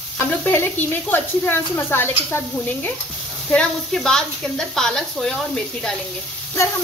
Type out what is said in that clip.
हम लोग पहले कीमे को अच्छी तरह से मसाले के साथ भूनेंगे, फिर हम उसके बाद इसके अंदर पालक, सोया और मेथी डालेंगे। अगर हम